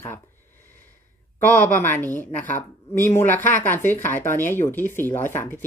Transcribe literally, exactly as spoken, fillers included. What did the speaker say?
ครับ ก็ประมาณนี้นะครับ มีมูลค่าการซื้อขายตอนนี้อยู่ที่